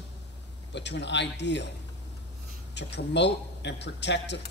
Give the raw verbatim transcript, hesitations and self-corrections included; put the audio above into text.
But to an ideal, to promote and protect.